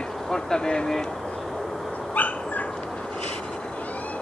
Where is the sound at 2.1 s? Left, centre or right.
Left.